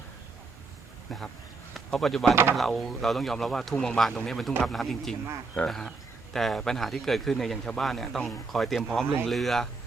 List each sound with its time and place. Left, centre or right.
1.7 s speech: centre
2.3 s speech: right
2.6 s a man's voice: centre